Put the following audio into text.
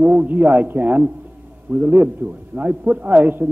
Old GI can with a lid to it. And I put ice in.